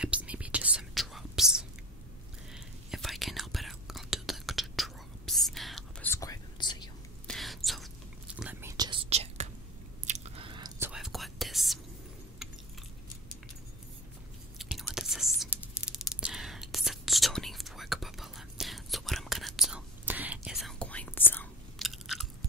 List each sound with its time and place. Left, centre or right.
0.0 s whispering: centre
7.2 s whispering: centre
10.9 s whispering: centre
14.6 s whispering: centre